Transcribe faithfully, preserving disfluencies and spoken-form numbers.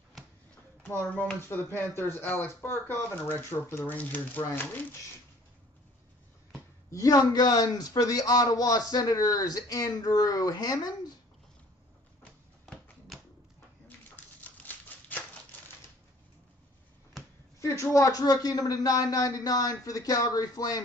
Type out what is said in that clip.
Modern Moments for the Panthers, Alex Barkov, and a retro for the Rangers, Brian Leetch. Young Guns for the Ottawa Senators, Andrew Hammond. Future Watch rookie number to nine ninety-nine for the Calgary Flames,